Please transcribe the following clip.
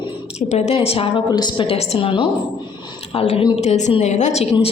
ఇప్పుడైతే నేను షార్వా పులుసు పెట్టేస్తున్నాను. ఆల్రెడీ మీకు తెలిసిందే కదా, చికెన్.